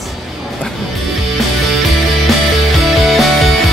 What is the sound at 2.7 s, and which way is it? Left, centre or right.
Music, centre.